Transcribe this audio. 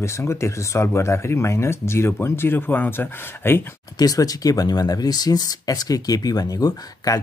त्यसपछि सल्भ गर्दाखेरि -0.04 आउँछ है। त्यसपछि के भन्यो भन्दाखेरि सिन्स एसकेकेपी भनेको।